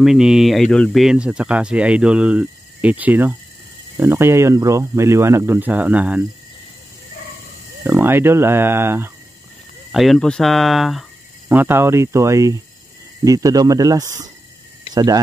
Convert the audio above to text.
Ni Idol Benz at saka si Idol Itchy, no? Ano kaya yon, bro? May liwanag doon sa unahan. So, mga idol, ayon po sa mga tao rito ay dito daw madalas sa daan.